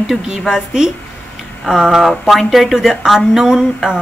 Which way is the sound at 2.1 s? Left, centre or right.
Centre.